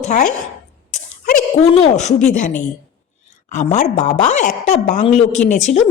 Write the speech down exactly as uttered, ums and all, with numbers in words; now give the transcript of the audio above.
কোথায়? আরে কোনো অসুবিধা নেই, আমার বাবা একটা বাংলো কিনেছিল।